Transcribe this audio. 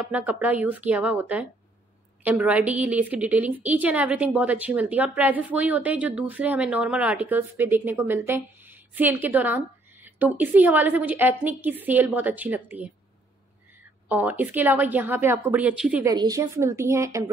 अपना कपड़ा यूज़ किया हुआ होता है। एम्ब्रॉयडरी, लेस की detailing, each and everything बहुत अच्छी मिलती है और प्राइसेस वही होते हैं जो दूसरे हमें नॉर्मल आर्टिकल्स पे देखने को मिलते हैं सेल के दौरान। तो इसी हवाले से मुझे एथनिक की सेल बहुत अच्छी लगती है। और इसके अलावा यहाँ पे आपको बड़ी अच्छी सी वेरिएशंस मिलती हैं।